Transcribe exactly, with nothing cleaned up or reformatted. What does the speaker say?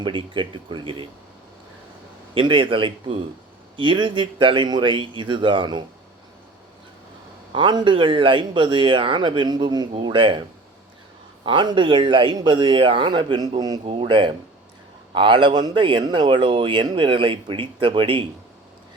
கேட்டுக்கொள்கிறேன். இன்றைய தலைப்பு, இறுதி தலைமுறை இதுதானோ? ஆண்டுகள் ஐம்பது ஆன பின்பும் கூட, ஆண்டுகள் ஐம்பது ஆன பின்பும் கூட, ஆள வந்த என்னவளோ என் விரலை பிடித்தபடி.